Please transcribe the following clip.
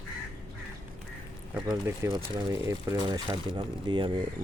আপনারা দেখতে পাচ্ছেন আমি এই পরিমাণে সার দিলাম, দিয়ে আমি।